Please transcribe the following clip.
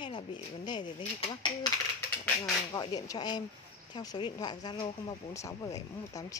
Hay là bị vấn đề gì đấy thì các bác cứ gọi điện cho em theo số điện thoại Zalo 0346774189.